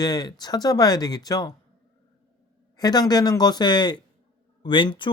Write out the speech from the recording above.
찾아봐야 되겠죠? 해당되는 것의 왼쪽.